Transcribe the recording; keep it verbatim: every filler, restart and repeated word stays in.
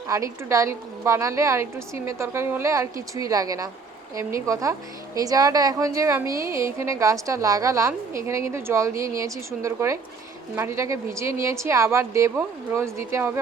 আর একটু ডাল বানালে আর একটু সিমের তরকারি হলে আর কিছুই লাগে না, এমনি কথা। এই জায়গাটা এখন যে আমি এইখানে গাছটা লাগালাম, এখানে কিন্তু জল দিয়ে নিয়েছি সুন্দর করে, মাটিটাকে ভিজিয়ে নিয়েছি, আবার দেব, রোজ দিতে হবে।